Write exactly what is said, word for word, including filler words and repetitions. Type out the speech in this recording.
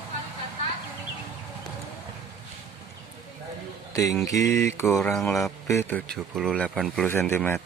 Tinggi kurang lebih tujuh puluh sampai delapan puluh sentimeter.